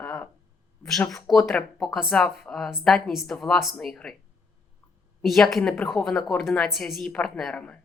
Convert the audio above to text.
вже вкотре показав здатність до власної гри, як і неприхована координація з її партнерами.